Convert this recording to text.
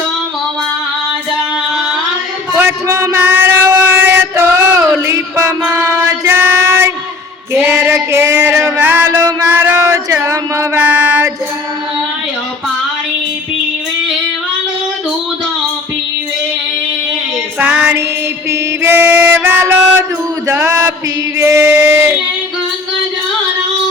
જમવા જાય. પાંચમો મારો હોય તો લીપમાં જાય, ઘેર ઘેર વાલો મારો જમવા જાય. પાણી પીવે વાલો દૂધ પીવે. પાણી પીવે વાલો દૂધ પીવે. ગંગા.